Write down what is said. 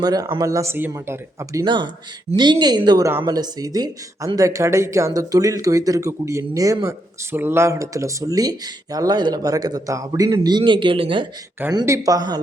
மாதிரி அமல்லாம் செய்ய மாட்டார். அப்படின்னா நீங்கள் இந்த ஒரு அமலை செய்து அந்த கடைக்கு அந்த தொழிலுக்கு வைத்திருக்கக்கூடிய நேம சொல்லாஹிடத்தில் சொல்லி எல்லாம் இதில் பரக்கத்தை அப்படின்னு நீங்கள் கேளுங்க. கண்டிப்பாக.